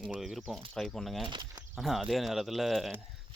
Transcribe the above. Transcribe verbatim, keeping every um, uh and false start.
உங்களுக்கு விருப்பம், ட்ரை பண்ணுங்கள். ஆனால் அதே நேரத்தில்.